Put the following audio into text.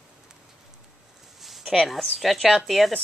Okay, now stretch out the other